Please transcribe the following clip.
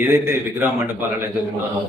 ఏదైతే విగ్రహ మండపాలు అనేది.